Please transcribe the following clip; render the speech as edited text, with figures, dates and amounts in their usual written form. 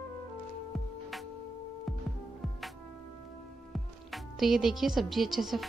तो ये देखिए सब्जी अच्छे से